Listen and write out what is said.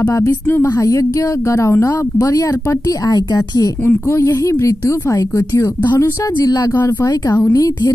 बाबा विष्णु महायज्ञ गराउन बरियारपट्टि आएका थिए। उनको यही मृत्यु भएको थियो। धनुषा जिल्ला घर भएका उनी।